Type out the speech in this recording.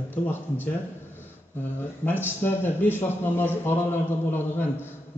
Vaqtincha. Masjidlarda 5 vaqt namoz oralarida bo'ladigan.